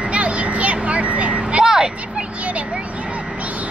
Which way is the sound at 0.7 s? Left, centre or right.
Right.